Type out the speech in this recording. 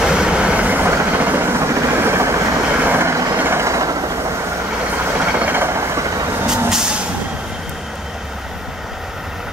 (no speech)